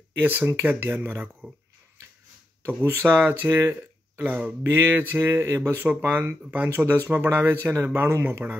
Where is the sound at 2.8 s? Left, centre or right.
Right.